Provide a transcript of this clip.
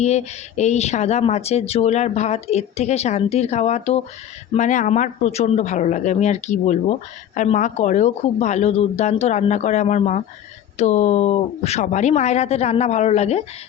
এই সাদা মাছের ঝোল আর ভাত, এর থেকে শান্তির খাওয়া তো মানে আমার প্রচণ্ড ভালো লাগে, আমি আর কি বলবো। আর মা করেও খুব ভালো, দুর্দান্ত রান্না করে আমার মা। তো সবারই মায়ের হাতের রান্না ভালো লাগে।